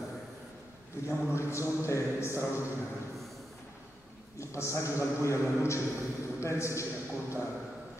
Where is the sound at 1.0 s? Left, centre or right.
Left.